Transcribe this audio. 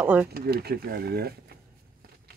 One. You get a kick out of that.